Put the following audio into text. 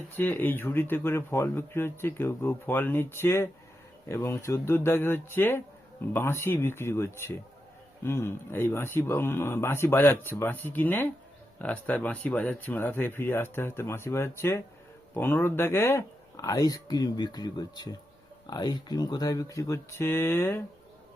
হচ্ছে এই ঝুড়িতে করে ফল বিক্রি হচ্ছে, কেউ কেউ ফল নিচ্ছে। এবং 14-র দাগে হচ্ছে বাঁশি বিক্রি করছে। এই বাঁশি বাঁশি বাজাচ্ছে, বাঁশি কিনে রাস্তায় বাঁশি বাজাচ্ছে, মেলা থেকে ফিরে আসতে আসতে বাঁশি বাজাচ্ছে। 15-র দাগে আইসক্রিম বিক্রি করছে। আইসক্রিম কোথায় বিক্রি করছে?